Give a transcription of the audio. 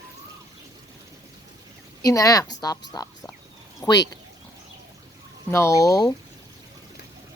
Enough. Stop, stop, stop. Quick. No.